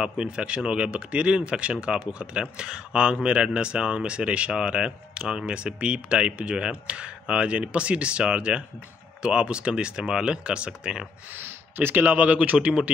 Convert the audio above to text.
आपको इन्फेक्शन हो गया, बैक्टीरियल इन्फेक्शन का आपको ख़तरा है, आंख में रेडनेस है, आंख में से रेशा आ रहा है, आंख में से पीप टाइप जो है यानी पसी डिस्चार्ज है, तो आप उसके अंदर इस्तेमाल कर सकते हैं। इसके अलावा अगर कोई छोटी मोटी